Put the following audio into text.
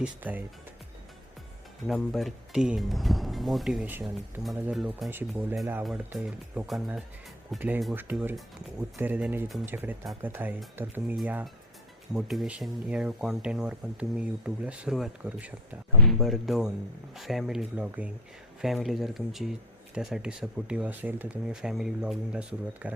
दिसत आहेत. Number 3, motivation. तुम्हाला जर लोकांशी बोलायला आवडतं आहे, लोकांना कुठल्याही गोष्टीवर उत्तरे देण्याची तुमच्याकडे ताकद आहे, तर तुम्ही या मोटिवेशन या कॉन्टेंटवर पण तुम्ही यूट्यूबला सुरुवात करू शकता. Number 2, family vlogging. Family जर तुमची त्यासाठी सपोर्टिव्ह असेल तर तुम्ही फॅमिली व्लॉगिंगला सुरुवात करा.